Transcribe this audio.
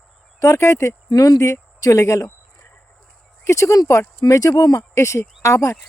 তরকারিতে নুন দিয়ে চলে গেল। কিছুক্ষণ পর মেজ বৌমা এসে আবার।